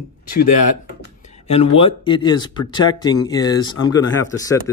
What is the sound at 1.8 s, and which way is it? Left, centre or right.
Speech, centre.